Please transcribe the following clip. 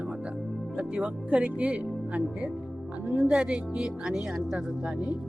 అనమాట. ప్రతి ఒక్కరికి అంటే అందరికీ అని అంటారు, కానీ.